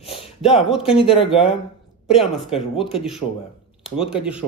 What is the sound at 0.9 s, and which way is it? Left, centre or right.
Speech, centre.